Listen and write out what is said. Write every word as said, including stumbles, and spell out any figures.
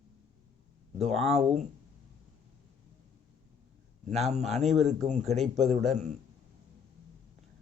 துஆவும் நாம் அனைவருக்கும் கிடைப்பதுடன்.